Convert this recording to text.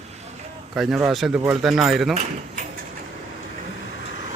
കഴിഞ്ഞ പ്രാവശ്യം ഇതുപോലെ തന്നെ ആയിരുന്നു.